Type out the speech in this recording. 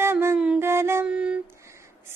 मङ्गलम्।